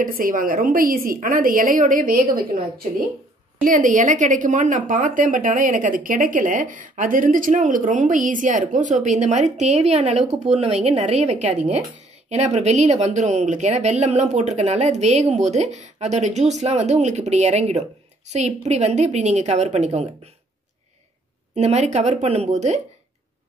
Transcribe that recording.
செய்வாங்க, ரொம்ப ஈஸி. ஆனால் அந்த இலையோடய வேக வைக்கணும். ஆக்சுவலி அந்த இலை கிடைக்குமான்னு நான் பார்த்தேன், பட் ஆனால் எனக்கு அது கிடைக்கல. அது இருந்துச்சுன்னா உங்களுக்கு ரொம்ப ஈஸியாக இருக்கும். ஸோ இப்போ இந்த மாதிரி தேவையான அளவுக்கு பூர்ணம் வைங்க, நிறைய வைக்காதீங்க, ஏன்னா அப்புறம் வெளியில் வந்துடும் உங்களுக்கு. ஏன்னா வெல்லம்லாம் போட்டிருக்கனால அது வேகும்போது அதோட ஜூஸ்லாம் வந்து உங்களுக்கு இப்படி இறங்கிடும். ஸோ இப்படி வந்து இப்படி நீங்கள் கவர் பண்ணிக்கோங்க. இந்த மாதிரி கவர் பண்ணும்போது